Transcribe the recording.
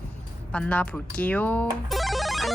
만나볼게요.